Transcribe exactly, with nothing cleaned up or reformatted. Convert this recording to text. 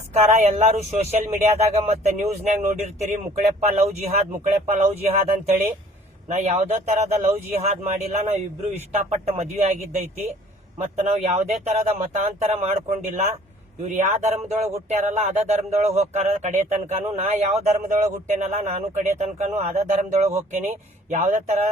ನಮಸ್ಕಾರ ಎಲ್ಲಾರು ಸೋಷಿಯಲ್ ಮೀಡಿಯಾದಾಗ ಮತ್ತೆ ನ್ಯೂಸ್ನ್ಯಾಗ ನೋಡಿರ್ತೀರಿ, ಮುಕಳೆಪ್ಪ ಲವ್ ಜಿಹಾದ್, ಮುಕಳೆಪ್ಪ ಲವ್ ಜಿಹಾದ್ ಅಂತೇಳಿ. ನಾ ಯಾವ್ದೇ ತರದ ಲವ್ ಜಿಹಾದ್ ಮಾಡಿಲ್ಲ. ನಾವ್ ಇಬ್ರು ಇಷ್ಟಪಟ್ಟು ಮದ್ವೆ ಆಗಿದ್ದೈತಿ. ಮತ್ತ ನಾವ್ ಯಾವ್ದೇ ತರದ ಮತಾಂತರ ಮಾಡ್ಕೊಂಡಿಲ್ಲ. ಇವ್ರು ಯಾವ ಧರ್ಮದೊಳಗ್ ಹುಟ್ಟ್ಯಾರಲ್ಲ, ಅದ ಧರ್ಮದೊಳಗ್ ಹೋಗ್ತಾರ ಕಡೆ ತನಕನು. ನಾ ಯಾವ ಧರ್ಮದೊಳಗ್ ಹುಟ್ಟೇನಲ್ಲ, ನಾನು ಕಡೆ ತನಕನು ಅದ ಧರ್ಮದೊಳಗ್ ಹೋಗ್ತೇನಿ. ಯಾವ್ದೇ ತರ.